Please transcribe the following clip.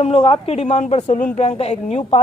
हम लोग आपकी डिमांड पर सलून प्रैंक का एक न्यू पार्ट।